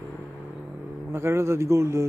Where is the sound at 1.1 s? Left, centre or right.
Right.